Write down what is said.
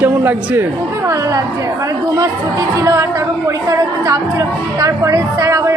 কেমন লাগছে? খুবই ভালো লাগছে। মানে 2 মাস ছুটি ছিল আর তারপর পরীক্ষারও একটু চাপ ছিল, তারপরে স্যার আবার।